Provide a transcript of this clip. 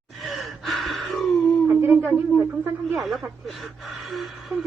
반지렌저님 별풍선 1개 알럽하트.